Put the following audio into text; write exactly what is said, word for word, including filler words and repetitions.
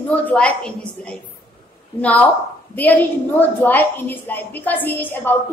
No joy in his life. Now there is no joy in his life because he is about to.